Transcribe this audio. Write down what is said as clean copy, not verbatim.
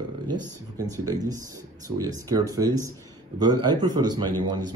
Yes, you can see like this. So yes, scared face. But I prefer the smiling one. It's